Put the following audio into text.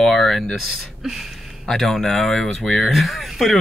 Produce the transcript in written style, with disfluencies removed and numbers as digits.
And just, I don't know, it was weird. But it